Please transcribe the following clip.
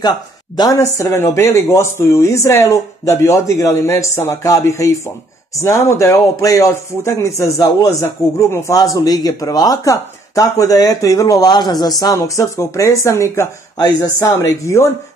Danas crveno-beli gostuju u Izraelu da bi odigrali meč sa Makabi Haifom. Znamo da je ovo play-off utakmica za ulazak u grupnu fazu Lige prvaka, tako da je eto i vrlo važna za samog srpskog predstavnika, a i za sam region.